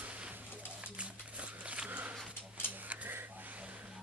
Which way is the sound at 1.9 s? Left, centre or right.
Right.